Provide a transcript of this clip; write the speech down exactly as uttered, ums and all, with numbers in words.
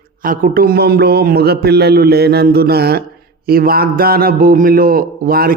ఆ కుటుంబంలో మగపిల్లలు లేనందున ఈ వాగ్దాన భూమిలో వారి.